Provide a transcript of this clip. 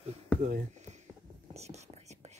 Какая.